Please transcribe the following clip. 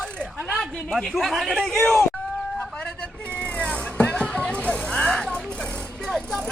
અલા, જિંદગી બધું ખખડી ગયું. ખબર જ હતી.